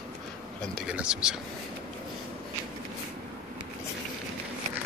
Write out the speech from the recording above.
Rande gelen Susa.